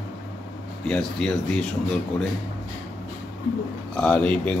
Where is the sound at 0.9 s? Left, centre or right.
Centre.